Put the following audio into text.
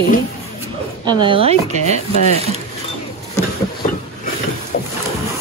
And I like it, but.